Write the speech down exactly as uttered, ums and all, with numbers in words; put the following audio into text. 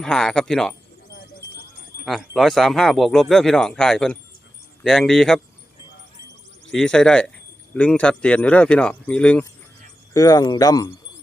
หาครับพี่น้อง อ่ะร้อยสามห้าบวกลบเด้อพี่น้องถ่ายเพิ่น แดงดีครับ สีใช้ได้ ลึงชัดเจนอยู่เด้อพี่น้องมีลึง เครื่องดำ